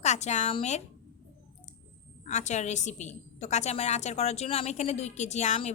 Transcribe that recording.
কাঁচা আমের আচার রেসিপি। তো কাঁচা আমের আচার করার জন্য আমি এখানে 2 কেজি আম।